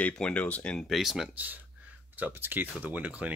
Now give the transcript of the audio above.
Windows in basements. What's up? It's Keith with the Window Cleaning.